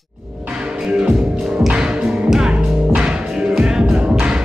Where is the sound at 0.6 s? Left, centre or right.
Right.